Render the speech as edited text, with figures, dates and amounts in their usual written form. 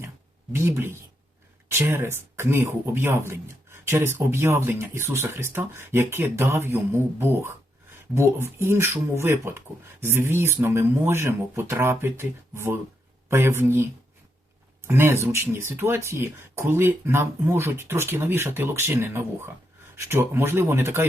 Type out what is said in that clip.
Біблії через книгу об'явлення, через об'явлення Ісуса Христа, яке дав йому Бог. Бо в іншому випадку, звісно, ми можемо потрапити в певні незручні ситуації, коли нам можуть трошки навішати локшини на вуха, що, можливо, не така.